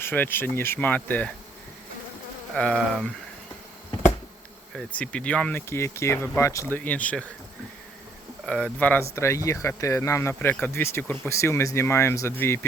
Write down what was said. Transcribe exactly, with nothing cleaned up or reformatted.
Швидше, ніж мати е, ці підйомники, які ви бачили в інших. Е, Два рази треба їхати. Нам, наприклад, двісті корпусів ми знімаємо за дві.